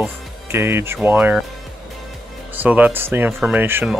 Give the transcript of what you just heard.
Gauge wire. So that's the information